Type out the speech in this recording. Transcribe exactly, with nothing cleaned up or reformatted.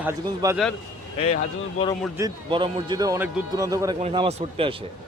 হাজীগঞ্জ বাজার, এই হাজীগঞ্জ বড় মসজিদ, বড় মসজিদে অনেক দূর দূরান্ত করে অনেক নামাজ পড়তে আসে।